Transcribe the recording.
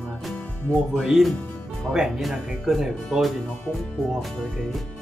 Mua vừa in, có vẻ như là cái cơ thể của tôi thì nó cũng phù hợp với cái.